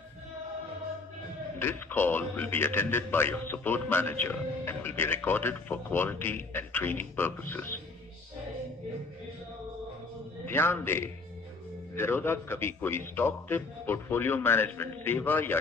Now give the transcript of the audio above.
This call will be attended by your support manager and will be recorded for quality and training purposes. ध्यान दें, ज़ेरोधा कभी कोई stock tip, portfolio management सेवा या